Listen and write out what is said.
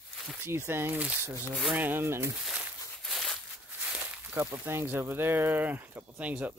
A few things. There's a rim and a couple things over there, a couple things up